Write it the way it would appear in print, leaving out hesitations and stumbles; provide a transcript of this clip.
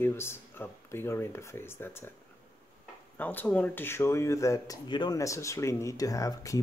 Gives a bigger interface, that's it. I also wanted to show you that you don't necessarily need to have